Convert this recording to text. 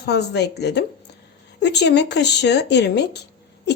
Fazla ekledim. 3 yemek kaşığı irmik,